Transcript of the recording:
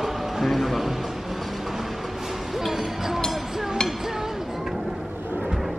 Ayan na ba?